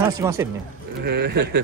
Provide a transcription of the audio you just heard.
しませんね。